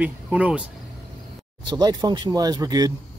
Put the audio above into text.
Who knows? So light function wise, we're good.